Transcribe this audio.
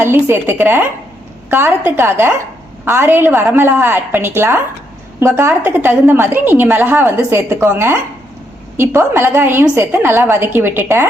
மல்லி சேர்த்துக்கிறேன். காரத்துக்காக 6-7 வரமிளகா ஆட் பண்ணிக்கலாம். உங்கள் காரத்துக்கு தகுந்த மாதிரி நீங்கள் மிளகா வந்து சேர்த்துக்கோங்க. இப்போ மிளகாயையும் சேர்த்து நல்லா வதக்கி விட்டுட்டேன்.